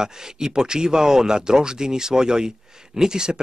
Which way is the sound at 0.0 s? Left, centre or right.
Right.